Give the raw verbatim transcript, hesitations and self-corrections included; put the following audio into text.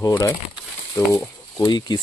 हो रहा है। तो कोई किस।